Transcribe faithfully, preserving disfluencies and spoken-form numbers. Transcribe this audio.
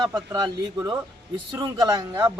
పత్రాల లీకులు విశృంఖలంగా.